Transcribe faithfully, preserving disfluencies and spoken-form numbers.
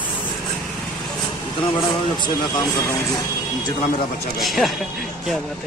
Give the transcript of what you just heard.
इतना बड़ा था जब से मैं काम कर रहा हूँ, जितना मेरा बच्चा बैठा। क्या बात है।